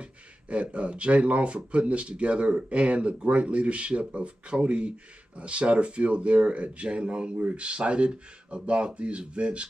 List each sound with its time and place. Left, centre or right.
0.0 s speech: right